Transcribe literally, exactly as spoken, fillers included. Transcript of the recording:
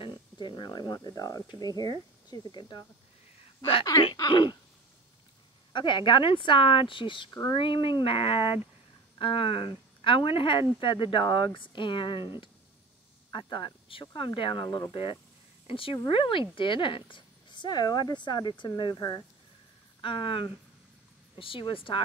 Didn't really want the dog to be here. She's a good dog. But, okay, I got inside. She's screaming mad. Um, I went ahead and fed the dogs, and I thought she'll calm down a little bit. And she really didn't. So I decided to move her. Um, she was tired.